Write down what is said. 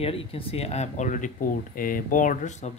Here you can see I have already put a borders of